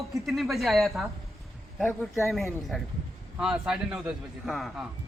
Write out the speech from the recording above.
कितने बजे आया था? सर, कुछ टाइम है नहीं सर। हाँ, 9:30-10 बजे। हाँ। हाँ।